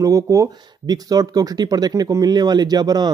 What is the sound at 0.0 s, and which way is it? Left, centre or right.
Speech, right.